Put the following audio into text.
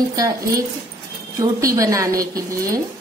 का एक चोटी बनाने के लिए।